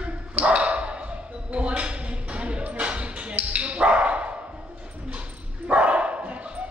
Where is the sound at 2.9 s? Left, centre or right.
Right.